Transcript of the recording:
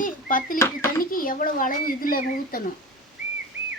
10 litre தண்ணிக்கு எவ்வளவு அளவு இதில் ஊற்றணும்.